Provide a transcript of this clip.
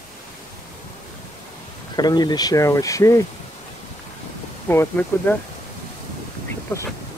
Хранилище овощей. Вот мы куда.